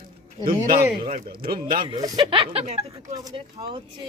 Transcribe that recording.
ধুমধাম ধুমধাম। এতটুকু আমাদের খাওয়া হচ্ছে।